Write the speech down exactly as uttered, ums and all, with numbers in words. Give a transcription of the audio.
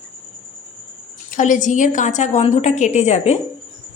তাহলে ঝিঙের কাঁচা গন্ধটা কেটে যাবে।